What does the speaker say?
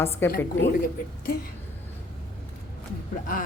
పెట్టి గోడుగా పెడితే ఇప్పుడు.